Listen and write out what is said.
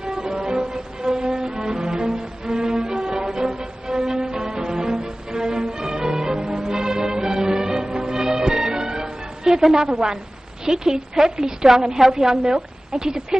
Here's another one. She keeps perfectly strong and healthy on milk, and she's a